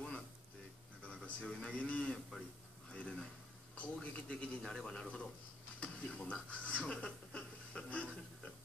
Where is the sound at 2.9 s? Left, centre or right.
Centre.